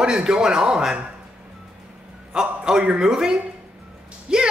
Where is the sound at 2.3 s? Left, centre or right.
Centre.